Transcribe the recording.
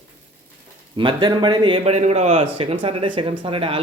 మధ్యాహ్నం పడింది, ఏ పడింది కూడా second Saturday.